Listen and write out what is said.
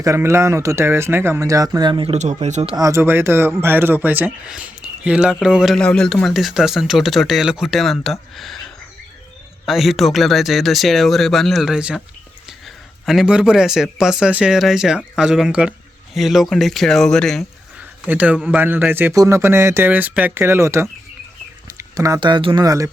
कारण मी लहान होतो त्यावेळेस नाही का, म्हणजे आतमध्ये आम्ही इकडं झोपायचो होतो, आजोबा इथं बाहेर झोपायचे. हे लाकडं वगैरे लावलेलं तुम्हाला दिसत असेल, छोटे छोटे, याला खुटे म्हणतात. ही ठोकल्या राहायच्या, इथं शेळ्या वगैरे बांधलेल्या राहायच्या आणि भरपूर आहे असे 5-6 शेळ्या राहायच्या आजोबांकडं. हे लोखंडी खिळा वगैरे इथं बांधलेलं राहायचे. पूर्णपणे त्यावेळेस पॅक केलेलं होतं, पण आता जुनं झालं.